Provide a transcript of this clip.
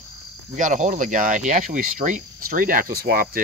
We got a hold of the guy. He actually straight axle swapped it.